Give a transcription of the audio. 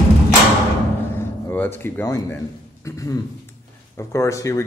Let's keep going then. Of course, here we